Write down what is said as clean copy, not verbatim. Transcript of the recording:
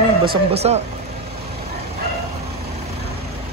Basang-basa.